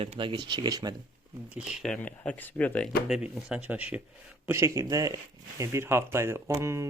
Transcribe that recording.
Daha geçişe geçmedim. Geçişlerimi herkes biliyor da yine de bir insan çalışıyor. Bu şekilde bir haftaydı. 10.